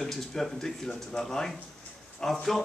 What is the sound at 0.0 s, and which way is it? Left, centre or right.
Speech, centre.